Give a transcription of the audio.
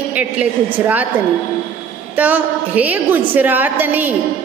એટલે ગુજરાતની. તો હે ગુજરાતની.